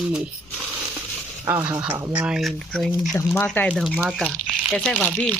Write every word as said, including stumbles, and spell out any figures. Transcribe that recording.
आ हा हा, mind blowing, धमाका है धमाका. कैसा है भाभी?